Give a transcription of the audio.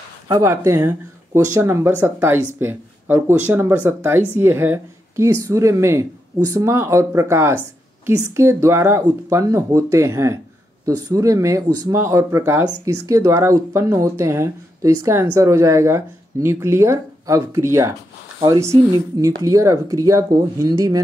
अब आते हैं क्वेश्चन नंबर 27 पे, और क्वेश्चन नंबर 27 ये है कि सूर्य में ऊष्मा और प्रकाश किसके द्वारा उत्पन्न होते हैं? तो सूर्य में ऊष्मा और प्रकाश किसके द्वारा उत्पन्न होते हैं? तो इसका आंसर हो जाएगा न्यूक्लियर अभिक्रिया। और इसी न्यूक्लियर अभिक्रिया को हिंदी में